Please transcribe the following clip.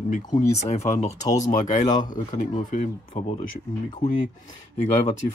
Mikuni ist einfach noch tausendmal geiler, kann ich nur empfehlen. Verbaut euch Mikuni, egal was ihr